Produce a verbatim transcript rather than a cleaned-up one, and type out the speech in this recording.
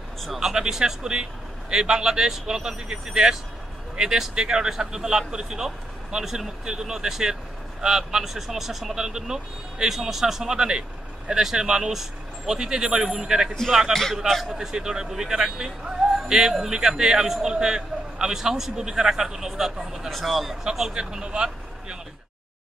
আমরা বিশ্বাস করি এই বাংলাদেশ গণতান্ত্রিক একটি দেশ। এই দেশ যে কারণে স্বাধীনতা লাভ করেছিল মানুষের মুক্তির জন্য, দেশের মানুষের সমস্যা সমাধানের জন্য। এই সমস্যার সমাধানে এদেশের মানুষ অতীতে যেভাবে ভূমিকা রেখেছিল, আগামী দিনে রাজপথে সেই ধরনের ভূমিকা রাখবে। এই ভূমিকাতে আমি সকলকে আমি সাহসী ভূমিকা রাখার জন্য উদাত্ত আহ্বান জানাচ্ছি। সকলকে ধন্যবাদ।